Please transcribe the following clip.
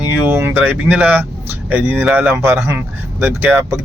Yung driving nila, eh di nila alam, parang kaya pag